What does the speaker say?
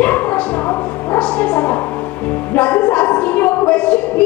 एक प्रश्न हांव प्रश्न जाता. Brother's asking you a question.